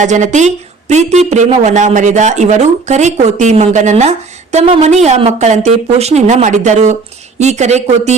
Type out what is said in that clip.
ಜನತೆ ಪ್ರೀತಿ ಪ್ರೇಮವನ್ನ ಮರೆದ ಇವರು ಕರೆಕೋತಿ ಮಂಗನನ್ನ ತಮ್ಮ ಮನೆಯ ಮಕ್ಕಳಂತೆ ಪೋಷಣೆಯನ್ನ ಮಾಡಿದ್ದರು. ಈ ಕರೆಕೋತಿ.